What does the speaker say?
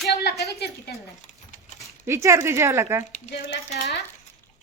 जेवला का विचार की त्यांना. विचार ग, जेवला का? जेवला का?